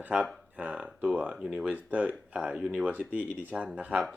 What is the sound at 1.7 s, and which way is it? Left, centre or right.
Speech, right.